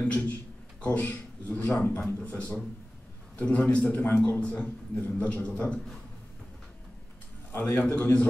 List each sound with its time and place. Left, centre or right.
0.0 s a sound: left
0.8 s a man's voice: left
3.3 s a man's voice: left
7.5 s a man's voice: left